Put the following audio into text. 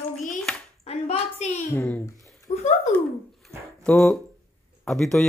होगी अनबॉक्सिंग। तो अभी तो ये।